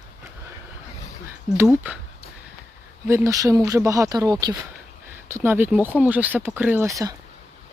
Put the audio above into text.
Дуб. Видно, що йому вже багато років. Тут навіть мохом уже все покрилося.